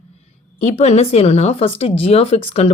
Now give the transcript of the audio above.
இப்போ என்ன செய்யணும்னா, first G of X கண்டு.